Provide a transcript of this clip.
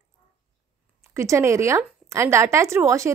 Kitchen area and attached wash.